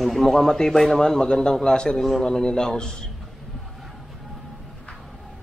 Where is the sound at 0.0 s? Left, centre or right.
Centre.